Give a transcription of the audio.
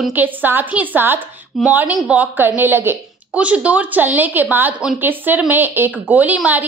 उनके साथ ही साथ मॉर्निंग वॉक करने लगे। कुछ दूर चलने के बाद उनके सिर में एक गोली मारी।